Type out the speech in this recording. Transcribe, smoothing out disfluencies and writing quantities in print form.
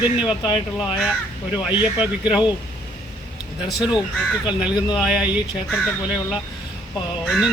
ചൈതന്യവത്തായിട്ടുള്ളതായ ഒരു അയ്യപ്പ വിഗ്രഹവും ദർശനവും ഒക്കെ നൽകുന്നതായ ഈ ക്ഷേത്രത്തെ പോലെയുള്ള ഒന്നും.